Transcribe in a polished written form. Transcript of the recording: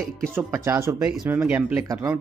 2150 रुपये इसमें मैं गेम प्ले कर रहा हूँ।